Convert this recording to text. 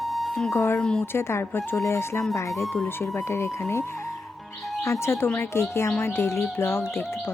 ঘর মুছে তারপর চলে আসলাম বাইরে তুলসীর পাটের এখানে। আচ্ছা, তোমরা কে কে আমার ডেলি ব্লগ দেখতে